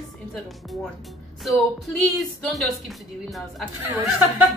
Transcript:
Instead of one. So please don't just skip to the winners. Actually watch the